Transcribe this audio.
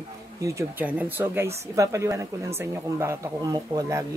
YouTube channel. So guys, ipapaliwanag ko lang sa inyo kung bakit ako kumukuha lagi.